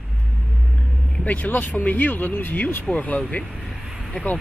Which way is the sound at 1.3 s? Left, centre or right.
Left.